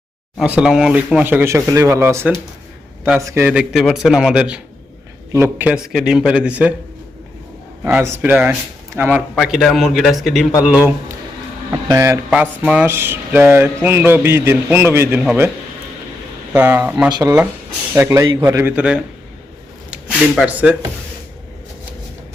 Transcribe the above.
আসসালামু আলাইকুম, আশা করি সকলেই ভালো আছেন। তা আজকে দেখতে পাচ্ছেন আমাদের লক্ষ্যে আজকে ডিম পেড়ে দিছে। আজ প্রায় আমার পাখিটা মুরগিটা আজকে ডিম পারলো আপনার 5 মাস প্রায় 15-20 দিন, 15-20 দিন হবে। তা মাশাল্লাহ একলাই ঘরের ভিতরে ডিম পারছে।